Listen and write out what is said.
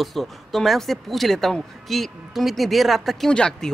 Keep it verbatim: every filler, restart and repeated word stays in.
दोस्तों, तो मैं उससे पूछ लेता हूँ कि तुम इतनी देर रात तक क्यों जागती हो।